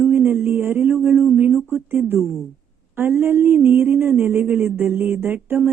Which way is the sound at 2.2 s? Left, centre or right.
Centre.